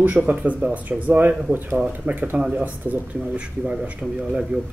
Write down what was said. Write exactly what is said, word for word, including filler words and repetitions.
Túl sokat vesz be, az csak zaj, hogyha tehát meg kell találni azt az optimális kivágást, ami a legjobb.